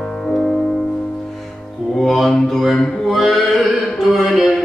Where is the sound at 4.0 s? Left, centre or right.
Centre.